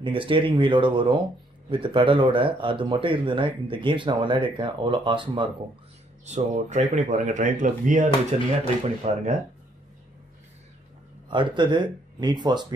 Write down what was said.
நீங்கள் ஸ்டேரிங் வீலோட வரும் வித் பெடலோட. அது மட்டும் இருந்ததுன்னா இந்த கேம்ஸ் நான் விளையாடிருக்கேன், அவ்வளோ ஆசமாக இருக்கும். ஸோ ட்ரை பண்ணி பாருங்கள். Drive club VR வச்சுருந்தீங்கன்னா ட்ரை பண்ணி பாருங்கள். அடுத்தது நீட் ஃபார் speed.